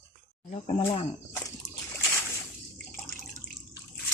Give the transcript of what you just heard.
แล้วก็มาล้าง